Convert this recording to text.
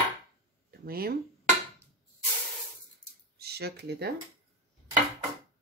تمام، بالشكل ده.